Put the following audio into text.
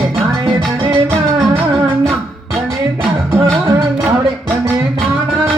நானே தனே நானா தனே நானா. அப்படி. தனே நானா.